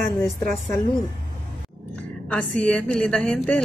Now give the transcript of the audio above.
Nuestra salud. Así es, mi linda gente.